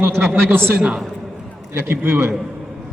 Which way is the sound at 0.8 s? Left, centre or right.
Right.